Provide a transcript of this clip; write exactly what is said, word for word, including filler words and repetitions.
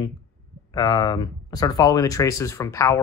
Um, I started following the traces from power.